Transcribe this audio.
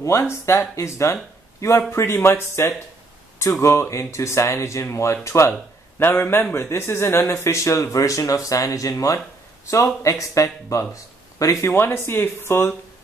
Once that is done, you are pretty much set to go into CyanogenMod 12. Now remember, this is an unofficial version of CyanogenMod, so expect bugs. But if you want to see a full